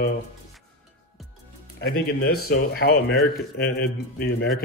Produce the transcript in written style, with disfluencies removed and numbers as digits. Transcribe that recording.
I think in this, so how America and the American